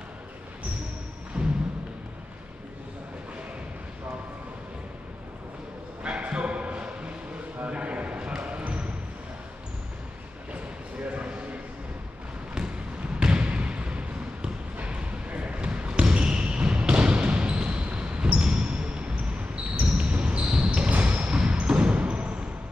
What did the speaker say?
All right, let's go.